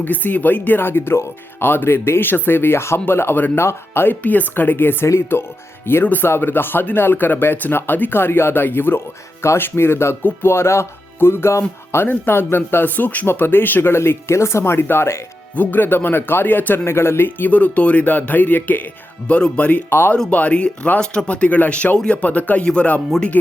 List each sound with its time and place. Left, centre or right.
0.0 s speech: left
4.2 s speech: left
13.9 s speech: left
15.5 s speech: left
19.9 s speech: left
20.3 s speech: left